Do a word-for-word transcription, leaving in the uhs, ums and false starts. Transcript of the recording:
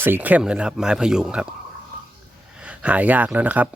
สีเข้มเลยนะครับ ไม้พยุงครับ หายากแล้วนะครับ